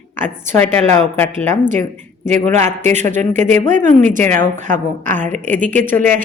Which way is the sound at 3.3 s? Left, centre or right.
Right.